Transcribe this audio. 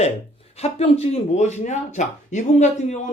합병증이 무엇이냐? 자, 이분 같은 경우는